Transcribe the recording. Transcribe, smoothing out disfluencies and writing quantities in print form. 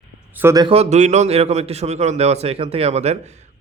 So দেখো, 2 নং এরকম একটি সমীকরণ দেওয়া আছে। এখান থেকে আমাদের